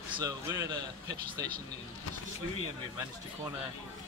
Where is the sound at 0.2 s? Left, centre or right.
Centre.